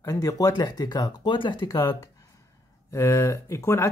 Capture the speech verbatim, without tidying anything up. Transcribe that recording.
عندي قوة الاحتكاك. قوة الاحتكاك آه، يكون.